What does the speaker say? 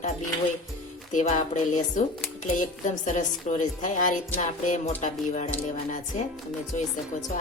બી હોય તેવા આપણે લેશું, એટલે એકદમ સરસ સ્ટોરેજ થાય. આ રીતના આપણે મોટા બીવાળા લેવાના છે, તમે જોઈ શકો છો.